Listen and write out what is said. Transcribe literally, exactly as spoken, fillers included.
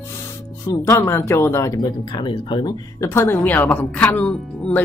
មិនទាន់បានចូលដល់ចំណុចសំខាន់នៃសៀវភៅហ្នឹង។ សៀវភៅហ្នឹងមានរបស់សំខាន់នៅ